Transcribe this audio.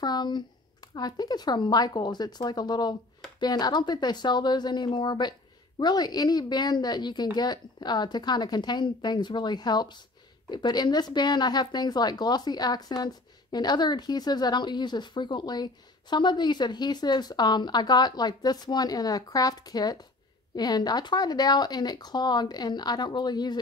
from, I think it's from Michael's. It's like a little bin. I don't think they sell those anymore, but really any bin that you can get to kind of contain things really helps. But in this bin, I have things like glossy accents and other adhesives I don't use as frequently. Some of these adhesives, I got like this one in a craft kit, and I tried it out and it clogged, and I don't really use it.